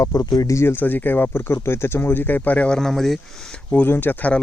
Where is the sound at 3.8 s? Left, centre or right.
Left.